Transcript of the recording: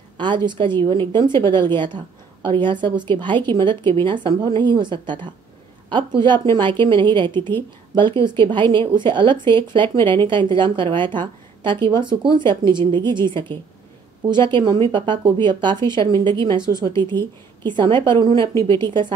आज उसका जीवन एकदम से बदल गया था और यह सब उसके भाई की मदद के बिना संभव नहीं हो सकता था। अब पूजा अपने मायके में नहीं रहती थी, बल्कि उसके भाई ने उसे अलग से एक फ्लैट में रहने का इंतजाम करवाया था ताकि वह सुकून से अपनी ज़िंदगी जी सके। पूजा के मम्मी पापा को भी अब काफ़ी शर्मिंदगी महसूस होती थी कि समय पर उन्होंने अपनी बेटी का साथ।